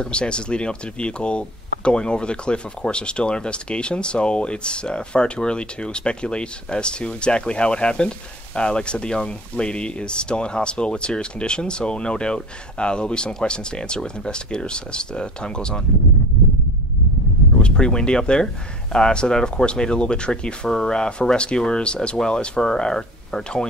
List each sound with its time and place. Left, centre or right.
0.0 s speech: left
17.6 s speech: left